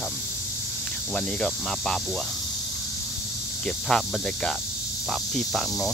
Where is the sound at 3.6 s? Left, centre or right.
Centre.